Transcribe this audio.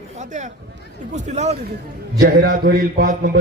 तात्या, ती कुस्ती लावा तिथे. जाहिरातवरील 5 नंबर.